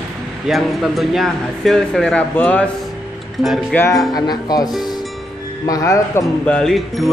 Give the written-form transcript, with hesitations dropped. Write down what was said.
Yang tentunya hasil selera bos, harga anak kos. Mahal kembali.